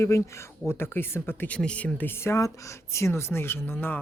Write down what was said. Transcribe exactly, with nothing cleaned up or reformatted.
О, такий симпатичний сімдесят, ціну знижено на